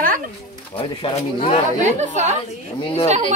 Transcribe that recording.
Olha, deixaram a menina aí. A menina.